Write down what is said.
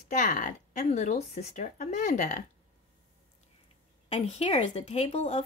Dad and little sister Amanda. And here is the table of